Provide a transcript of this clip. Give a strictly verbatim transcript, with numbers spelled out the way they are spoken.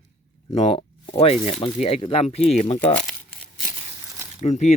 หน่ออ้อยเนี่ย บางทีไอ้ล่ำพี่มันก็ รุ่นพี่